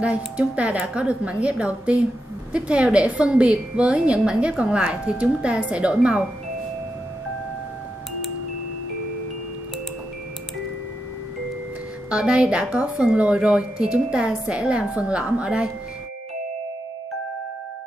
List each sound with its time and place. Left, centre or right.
0.0 s a woman's voice: centre
12.1 s a woman's voice: centre